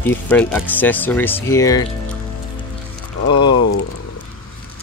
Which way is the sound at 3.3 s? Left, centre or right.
Centre.